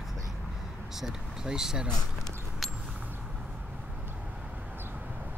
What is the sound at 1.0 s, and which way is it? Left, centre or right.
Speech, centre.